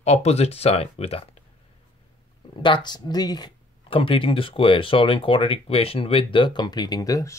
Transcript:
Opposite sign with that. That's the completing the square, solving quadratic equation with the completing the